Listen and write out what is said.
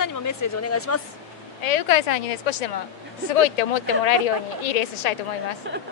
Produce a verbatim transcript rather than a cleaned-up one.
にもメッセージお願いします。えー、鵜飼さんにね、少しでもすごいって思ってもらえるようにいいレースしたいと思います。